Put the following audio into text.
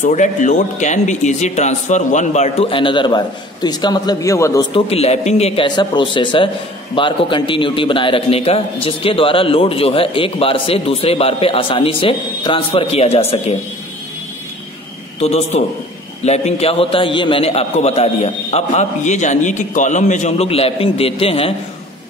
So that load can be easy transfer one bar to another bar. तो इसका मतलब ये हुआ दोस्तों कि लैपिंग एक ऐसा प्रोसेस है बार को कंटिन्यूटी बनाए रखने का, जिसके द्वारा लोड जो है एक बार से दूसरे बार पे आसानी से ट्रांसफर किया जा सके। तो दोस्तों लैपिंग क्या होता है ये मैंने आपको बता दिया। अब आप ये जानिए कि कॉलम में जो हम लोग लैपिंग देते हैं।